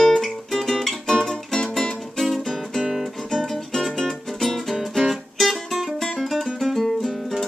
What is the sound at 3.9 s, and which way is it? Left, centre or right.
Music, centre.